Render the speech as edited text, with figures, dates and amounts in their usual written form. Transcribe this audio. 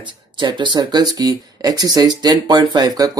Chapter circles की exercise 10.5 का।